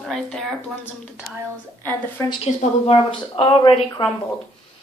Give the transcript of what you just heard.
Right there, it blends in with the tiles. And the French Kiss Bubble Bar, which is already crumbled.